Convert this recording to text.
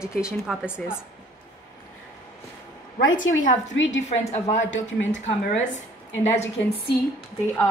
Education purposes. Right here we have three different Avaah document cameras, and as you can see, they are